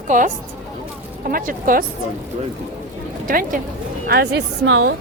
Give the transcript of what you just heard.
Cost? How much it costs? 20. 20? As is small.